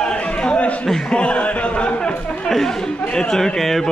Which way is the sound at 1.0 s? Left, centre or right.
Left.